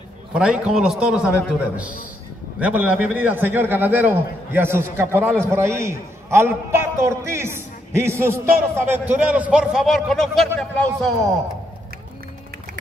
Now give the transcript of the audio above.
Por ahí como los toros aventureros. Démosle la bienvenida al señor ganadero y a sus caporales por ahí, al Pato Ortiz y sus toros aventureros, por favor, con un fuerte aplauso.